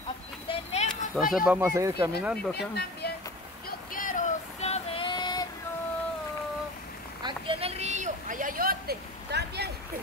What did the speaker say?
Entonces vamos a seguir caminando acá. Yo quiero saberlo. Aquí en el río hay ayote también.